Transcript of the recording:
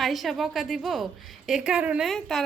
আইসা বকা দিব, এ কারণে তার।